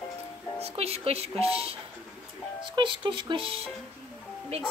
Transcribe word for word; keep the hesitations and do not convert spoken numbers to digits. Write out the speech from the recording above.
Squish, squish, squish. Squish, squish, squish. Big.